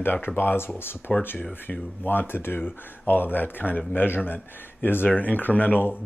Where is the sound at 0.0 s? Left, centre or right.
Left.